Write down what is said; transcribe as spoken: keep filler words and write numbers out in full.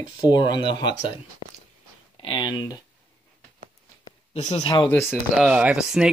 Four on the hot side. And this is how this is. Uh, I have a snake.